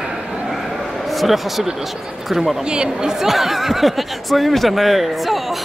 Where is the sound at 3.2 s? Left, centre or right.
Centre.